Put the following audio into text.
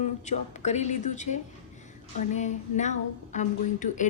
Chop કરી લીધું છે અને now I am going to add.